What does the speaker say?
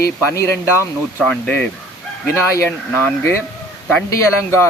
12ஆம் நூற்றாண்டு. வினாயன் 4. தண்டியலங்கார.